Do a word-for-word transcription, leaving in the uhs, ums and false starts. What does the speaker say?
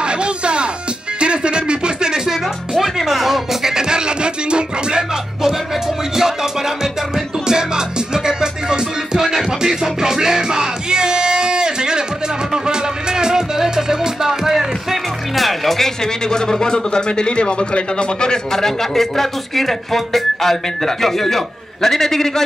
Pregunta. ¿Quieres tener mi puesta en escena? Última. No, porque tenerla no es ningún problema. Moverme como idiota para meterme en tu tema. Lo que para ti son soluciones, para mí son problemas. Yeah. Señores, fuerte la mano para la primera ronda de esta segunda batalla de semifinal. Ok, se viene cuatro por cuatro totalmente libre. Vamos calentando motores. Arranca Stratus y responde Almendrates. Yo, yo, yo. La tiene Tigre.